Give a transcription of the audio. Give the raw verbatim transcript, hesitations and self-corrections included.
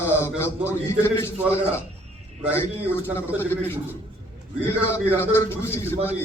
వెళ్తుందో, ఈ జనరేషన్స్ వాళ్ళు కూడా, ఇప్పుడు IT వచ్చిన కొత్త జనరేషన్స్ వీళ్ళు కూడా, మీరందరూ చూసి ఈ సినిమాని.